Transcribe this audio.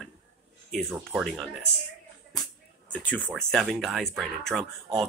is reporting on this. The 247 guys, Brandon Drumm, all